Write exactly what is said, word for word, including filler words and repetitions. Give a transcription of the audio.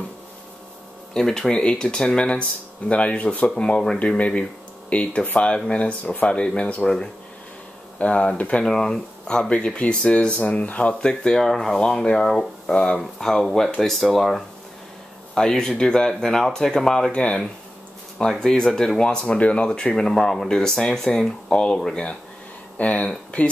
In between eight to ten minutes, and then I usually flip them over and do maybe eight to five minutes or five to eight minutes, whatever. Uh, depending on how big your piece is and how thick they are, how long they are, um, how wet they still are. I usually do that, then I'll take them out again. Like these I did once, I'm gonna do another treatment tomorrow. I'm gonna do the same thing all over again. And pieces.